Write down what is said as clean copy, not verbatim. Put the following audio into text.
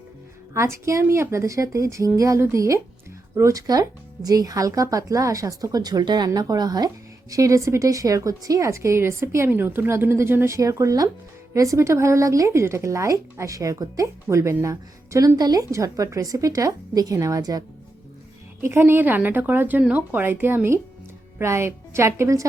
আজকে আমি আপনাদের সাথে ঝিঙ্গে আলু দিয়ে রোজকার যেই হালকা পাতলা আর স্বাস্থ্যকর ঝোলটা রান্না করা হয় সেই রেসিপিটাই শেয়ার করছি। আজকের এই রেসিপি আমি নতুন রাঁধুনিদের জন্য শেয়ার করলাম। রেসিপিটা ভালো লাগলে ভিডিওটাকে লাইক আর শেয়ার করতে ভুলবেন না। চলুন তাহলে ঝটপট রেসিপিটা দেখে নেওয়া যাক। এখানে রান্নাটা করার জন্য কড়াইতে আমি প্রায় 4 টেবিল